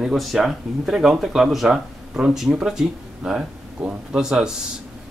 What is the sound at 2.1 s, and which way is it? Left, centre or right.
A man's voice, centre.